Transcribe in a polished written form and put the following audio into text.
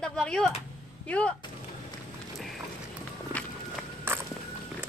Kita pulang yuk. Yuk.